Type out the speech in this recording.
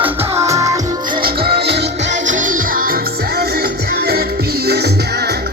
Рікою течія, все життя як пісня.